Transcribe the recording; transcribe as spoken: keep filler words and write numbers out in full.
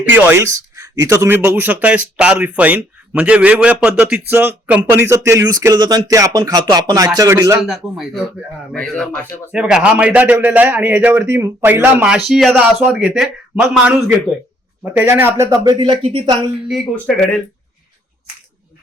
P oils इथं तुम्ही बघू शकताय, स्टार रिफाईन, म्हणजे वेगवेगळ्या पद्धतीचं कंपनीचं तेल युज केलं जातं आणि ते आपण खातो. आपण आजच्या घडीला दाखव मैद्यावर. मैद्यावर माशा. हे बघा, हा मैदा ठेवलेला आहे आणि ह्याच्यावरती पहिला माशी याचा आस्वाद घेते, मग माणूस घेतोय. मग त्याच्याने आपल्या तब्येतीला किती चांगली गोष्ट घडेल.